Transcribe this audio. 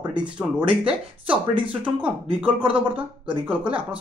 Operating system load ହେଇଥାଏ, ସେ operating system କ'ଣ ରିକଲ୍ କରିଦେବ ବର୍ତ୍ତମାନ। ତ ରିକଲ୍ କଲେ ଆପଣ।